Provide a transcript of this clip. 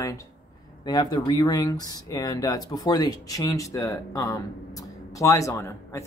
They have the re-rings, and it's before they changed the plies on them.